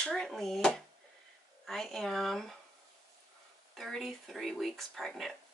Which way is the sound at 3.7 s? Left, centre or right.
Centre.